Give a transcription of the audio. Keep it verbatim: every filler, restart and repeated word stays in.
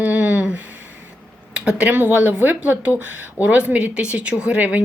отримували виплату у розмірі тисячу гривень.